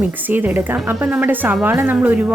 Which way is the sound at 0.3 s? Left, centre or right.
Right.